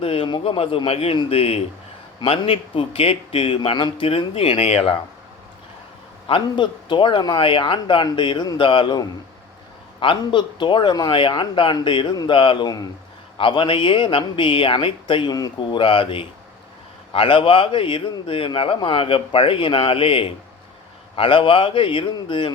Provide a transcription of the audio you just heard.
முகமது மகிழ்ந்து மன்னிப்பு கேட்டு மனம் திருந்தி இணையலாம். அன்பு தோழனாய் ஆண்டாண்டு இருந்தாலும், அன்பு தோழனாய் ஆண்டாண்டு இருந்தாலும் அவனையே நம்பி அனைத்தையும் கூறாதே. அளவாக இருந்து நலமாக பழகினாலே, அளவாக இருந்து.